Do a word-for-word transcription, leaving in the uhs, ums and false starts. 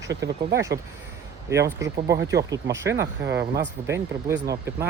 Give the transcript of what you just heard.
Якщо ти викладаєш, от я вам скажу, по багатьох тут машинах е, в нас в день приблизно п'ятнадцять.